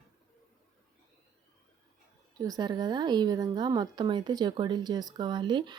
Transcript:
చూసారు కదా, ఈ విధంగా మొత్తం అయితే చెకోడీలు చేసుకోవాలి.